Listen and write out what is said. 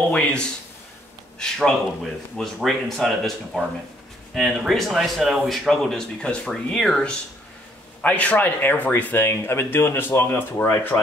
Always struggled with was right inside of this compartment. And the reason I said I always struggled is because for years, I tried everything. I've been doing this long enough to where I tried.